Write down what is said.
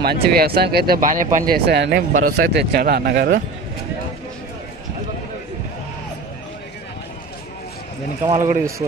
మంచి వ్యవసాయానికి అయితే బాగానే పనిచేస్తాయని భరోసా అయితే ఇచ్చారు అన్నగారు. వెనకమాల కూడా చూసుకో.